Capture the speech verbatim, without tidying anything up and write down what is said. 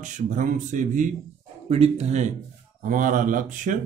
भ्रम से भी पीड़ित हैं। हमारा लक्ष्य।